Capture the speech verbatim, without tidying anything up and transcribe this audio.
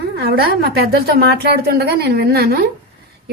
ఆవిడ మా పెద్దలతో మాట్లాడుతుండగా నేను విన్నాను.